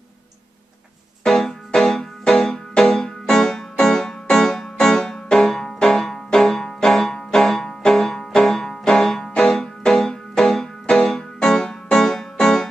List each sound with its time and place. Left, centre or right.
1.2 s music: centre